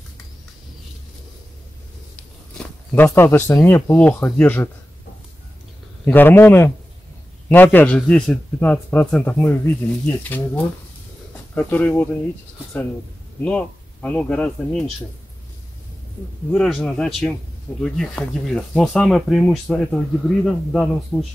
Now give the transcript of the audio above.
Достаточно неплохо держит гормоны. Но опять же 10-15% мы видим есть помидор, которые вот они, видите, специально вот. Но оно гораздо меньше выражено, да, чем у других гибридов. Но самое преимущество этого гибрида в данном случае.